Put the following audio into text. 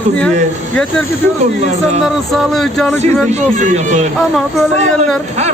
Niye? Yeter ki diyoruz ki insanların sağlığı, canı güvende olsun. Ama böyle yerler.